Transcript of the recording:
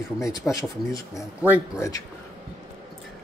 Were made special for Music Man. Great bridge.